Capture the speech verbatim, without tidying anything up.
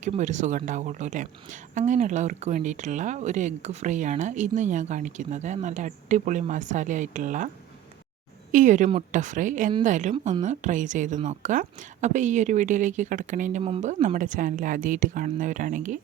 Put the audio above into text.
ഒരു സുഖം ഉണ്ടാവുള്ളൂ അല്ലേ? അങ്ങനെയുള്ളവർക്ക് വേണ്ടിയിട്ടുള്ള ഒരു എഗ്ഗ് ഫ്രൈ ആണ് ഇന്ന് ഞാൻ കാണിക്കുന്നത്. നല്ല അടിപൊളി മസാലയായിട്ടുള്ള ഈ ഒരു മുട്ട ഫ്രൈ എന്തായാലും ഒന്ന് ട്രൈ ചെയ്ത് നോക്കുക. അപ്പോൾ ഈ ഒരു വീഡിയോയിലേക്ക് കടക്കണതിന് മുമ്പ് നമ്മുടെ ചാനൽ ആദ്യമായിട്ട് കാണുന്നവരാണെങ്കിൽ